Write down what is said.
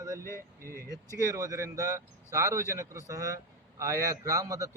ಹೆಚ್ಚಿಗೆ ಇರುವುದರಿಂದ ಸಾರ್ವಜನಿಕರು ಸಹ ಆಯಾ ಗ್ರಾಮದ.